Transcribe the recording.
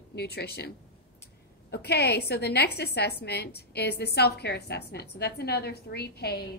Nutrition. Okay, so the next assessment is the self-care assessment. So that's another 3-page.